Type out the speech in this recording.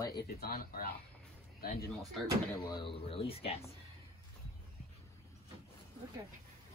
If it's on or off. The engine won't start, but it will release gas. Okay.